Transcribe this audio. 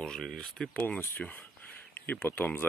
Сложили листы полностью. И потом за